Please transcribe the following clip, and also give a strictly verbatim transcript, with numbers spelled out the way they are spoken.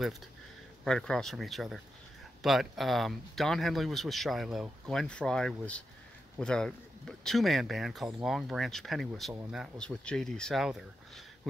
Lived right across from each other. But um, Don Henley was with Shiloh. Glenn Frey was with a two-man band called Long Branch Pennywhistle, and that was with J D. Souther, who